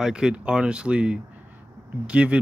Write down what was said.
I could honestly give it.